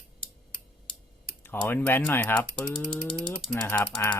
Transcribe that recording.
ขอแว้นๆหน่อยครับปึ๊บนะครับ